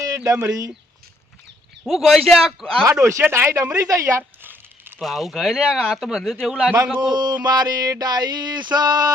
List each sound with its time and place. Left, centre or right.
0.3 s speech: right
1.8 s speech: centre
3.0 s speech: right
4.9 s speech: centre
7.1 s a sound: right
7.4 s a sound: right